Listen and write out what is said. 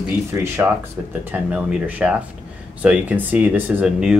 V3 Shox with the 10 millimeter shaft. So you can see this is a new